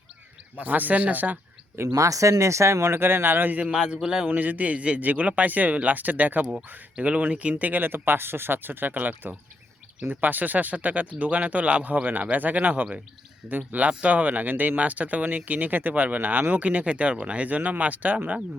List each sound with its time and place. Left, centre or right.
0.6 s speech: right
1.9 s speech: right
3.6 s a man's voice: centre
4.3 s speech: right